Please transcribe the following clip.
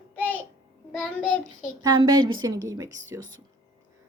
Ben bir şey. Pembe elbiseni giymek istiyorsun.